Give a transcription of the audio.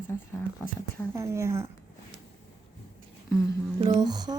ช้าๆขอชัด อันนี้ฮะ ๆอือหือ Local.